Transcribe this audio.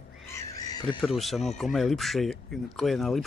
Pripiru se ono kome je lipše, ko je na lipše.